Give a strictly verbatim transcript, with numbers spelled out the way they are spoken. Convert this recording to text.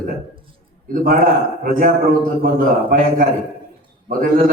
ಇದು ಬಹಳ ಪ್ರಜಾಪ್ರಭುತ್ವಕ್ಕೊಂದು ಅಪಾಯಕಾರಿ. ಮೊದಲನೇ.